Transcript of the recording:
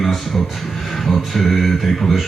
Nas od tej podeszły.